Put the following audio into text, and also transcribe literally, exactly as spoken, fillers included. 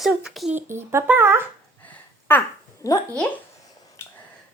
Subki i pa pa! A, no i.